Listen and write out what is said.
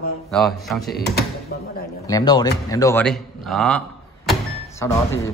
Rồi, xong chị ném đồ đi, ném đồ vào đi. Đó. Sau đó thì.